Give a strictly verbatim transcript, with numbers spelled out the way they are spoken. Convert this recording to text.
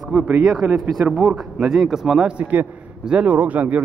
Москвы приехали в Петербург на День космонавтики, взяли урок жонглирования.